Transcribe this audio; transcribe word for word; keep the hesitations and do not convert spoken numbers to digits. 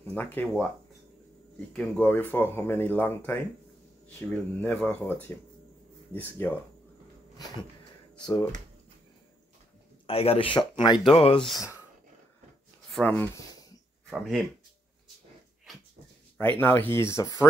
Nake what? He can go away for how many long time? She will never hurt him. This girl. So I gotta shut my doors from, from him. Right now he's afraid.